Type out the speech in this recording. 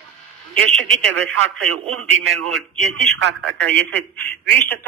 Ես չգիտեմ այս հարցերը ում դիմեմ, որ ես ինչ կասկած, ես այդ վիշտը։